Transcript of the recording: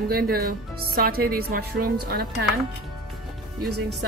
I'm going to saute these mushrooms on a pan using